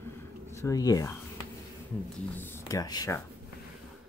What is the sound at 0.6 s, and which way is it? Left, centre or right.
Speech, centre.